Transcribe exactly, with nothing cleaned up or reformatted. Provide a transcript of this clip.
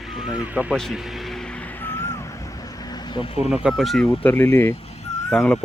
पुन्हा ही कपाशी, संपूर्ण कपाशी उतरलेली आहे. चांगला.